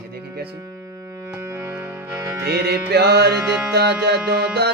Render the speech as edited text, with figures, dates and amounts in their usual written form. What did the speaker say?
देखें कैसे। तेरे प्यार दिता जदों दा।